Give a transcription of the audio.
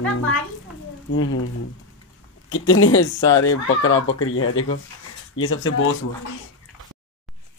कितने सारे बकरा बकरी है देखो, ये सबसे बॉस हुआ।